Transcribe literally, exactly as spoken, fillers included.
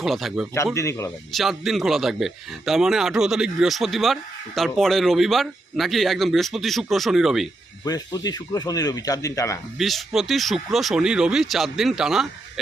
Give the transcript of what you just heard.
খোলা থাকবে পুকুর? চার দিনই খোলা থাকবে। চার দিন খোলা থাকবে। তার মানে আঠেরো তারিখ বৃহস্পতিবার, তারপরে রবিবার, নাকি একদম বৃহস্পতি শুক্র শনি রবি? বৃহস্পতি শুক্র শনি রবি, চার দিন টানা। বৃহস্পতি শুক্র শনি রবি চার দিন টানা।